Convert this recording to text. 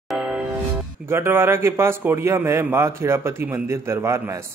गडरवारा के पास कोड़िया में मां खेड़ापति मंदिर दरबार में।